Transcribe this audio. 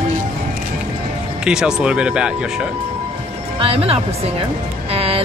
Can you tell us a little bit about your show? I'm an opera singer, and